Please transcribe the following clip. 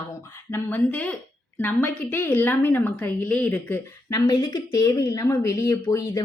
நம்ம வந்து நம்மக்கிட்டே எல்லாமே நம்ம கையிலே இருக்குது. நம்ம எதுக்கு தேவையில்லாமல் வெளியே போய் இதை.